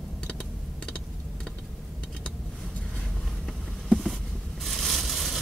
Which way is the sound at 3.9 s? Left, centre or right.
Centre.